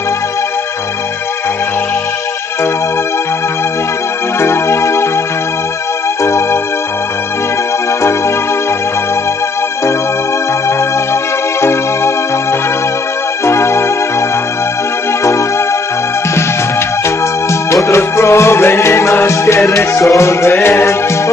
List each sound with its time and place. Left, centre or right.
4.4 s organ: left
6.2 s organ: left
11.6 s music: left
13.5 s music: left
17.8 s music: left